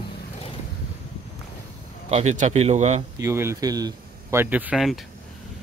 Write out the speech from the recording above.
काफ़ी अच्छा फील होगा, you will feel quite different.